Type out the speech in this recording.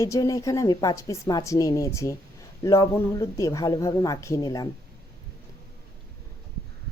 এর জন্য এখানে আমি 5 পিস মাছ নিয়ে নিয়েছি। লবণ হলুদ দিয়ে ভালোভাবে মাখিয়ে নিলাম।